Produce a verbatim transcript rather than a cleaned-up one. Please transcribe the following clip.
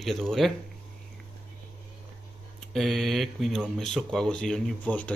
E quindi l'ho messo qua, così ogni volta.